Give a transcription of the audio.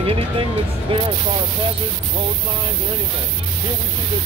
Anything that's there as far as hazards, road signs, or anything. Here we see the